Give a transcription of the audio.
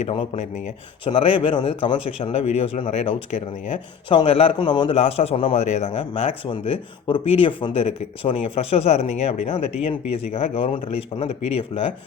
Download பண்ணியிருந்தீங்க. So நிறைய பேர் வந்து கமெண்ட் செக்ஷனில் வீடியோஸில் நிறைய டவுட்ஸ் கேட்டிருந்தீங்க. ஸோ அவங்க எல்லாருக்கும் நம்ம வந்து லாஸ்ட்டாக சொன்ன மாதிரியே தாங்க மேக்ஸ் வந்து ஒரு பிடிஎஃப் வந்து இருக்குது. ஸோ நீங்கள் ஃப்ரெஷர்ஸாக இருந்தீங்க அப்படின்னா அந்த டிஎன்பிஎஸ்சிக்காக கவர்மெண்ட் ரிலீஸ் பண்ண அந்த பிடிஎஃப்ல.